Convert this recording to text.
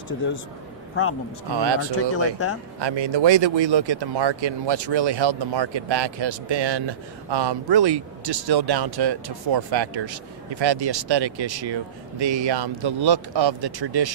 To those problems. Can you articulate that? I mean, the way that we look at the market and what's really held the market back has been really distilled down to four factors. You've had the aesthetic issue, the look of the traditional